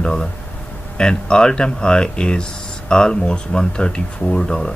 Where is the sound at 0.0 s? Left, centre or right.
Centre.